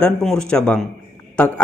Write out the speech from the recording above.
Dan pengurus cabang. Tak.